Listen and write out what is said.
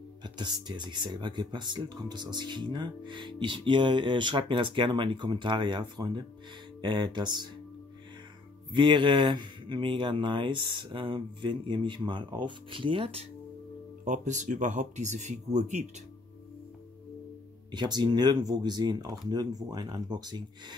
Hat das der sich selber gebastelt? Kommt das aus China? Ihr schreibt mir das gerne mal in die Kommentare, ja, Freunde. Das wäre mega nice, wenn ihr mich mal aufklärt, ob es überhaupt diese Figur gibt. Ich habe sie nirgendwo gesehen, auch nirgendwo ein Unboxing.